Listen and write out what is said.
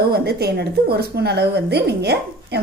வந்து தேன் எடுத்து ஒரு ஸ்பூன் அளவு வந்து நீங்கள்